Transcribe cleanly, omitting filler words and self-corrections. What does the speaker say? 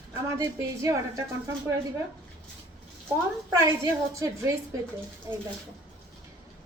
আমাদের পেজে অর্ডারটা কনফার্ম করে দিবা। কম প্রাইজে হচ্ছে ড্রেস পেতে। এই দেখো।